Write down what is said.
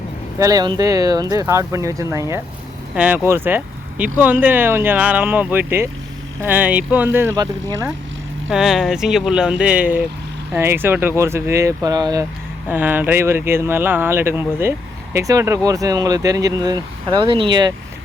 வேலையை வந்து வந்து ஹார்ட் பண்ணி வச்சுருந்தாங்க கோர்ஸை. இப்போ வந்து கொஞ்சம் தாராளமாக போயிட்டு இப்போ வந்து பார்த்துக்கிட்டிங்கன்னா சிங்கப்பூரில் வந்து எக்ஸவேட்டர் கோர்ஸுக்கு, அப்புறம் டிரைவருக்கு, இது மாதிரிலாம் ஆள் எடுக்கும்போது எக்ஸவேட்டர் கோர்ஸு உங்களுக்கு தெரிஞ்சிருந்தது, அதாவது நீங்கள்.